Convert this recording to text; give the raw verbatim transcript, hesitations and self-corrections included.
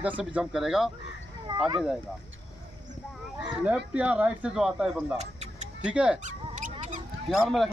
इधर से भी जंप करेगा, आगे जाएगा। लेफ्ट या राइट से जो आता है बंदा, ठीक है, ध्यान में रखना।